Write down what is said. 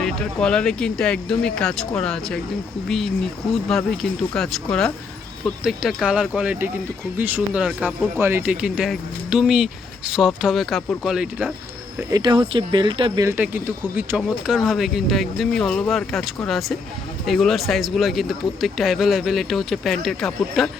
এটার কলারে কিন্তু একদমই কাজ করা আছে, একদম খুবই নিখুঁতভাবে কিন্তু কাজ করা। প্রত্যেকটা কালার কোয়ালিটি কিন্তু খুবই সুন্দর, আর কাপড় কোয়ালিটি কিন্তু একদমই সফট হবে কাপড় কোয়ালিটিটা। এটা হচ্ছে বেলটা, বেলটা কিন্তু খুবই চমৎকারভাবে কিন্তু একদমই অল ওভার কাজ করা আছে। এগুলোর সাইজগুলো কিন্তু প্রত্যেকটা অ্যাভেলেবেল। এটা হচ্ছে প্যান্টের কাপড়টা।